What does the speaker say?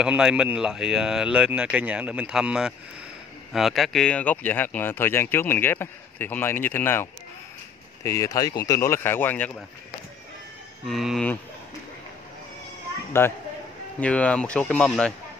Hôm nay mình lại lên cây nhãn để mình thăm các cái gốc giả hạt thời gian trước mình ghép thì hôm nay nó như thế nào. Thì thấy cũng tương đối là khả quan nha các bạn. Đây, như một số cái mầm đây.